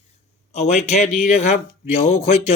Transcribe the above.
เอาไว้แค่นี้นะครับ เดี๋ยวค่อยเจอ